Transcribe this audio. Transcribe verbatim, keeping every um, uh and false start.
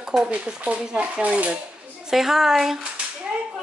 Colby, because Colby's not feeling good. Say hi.